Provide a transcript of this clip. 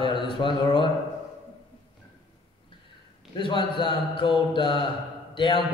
Out of this one, all right. This one's called Down.